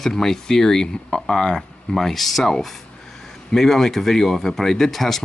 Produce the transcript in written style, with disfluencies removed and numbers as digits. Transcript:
My theory myself. Maybe I'll make a video of it, but I did test.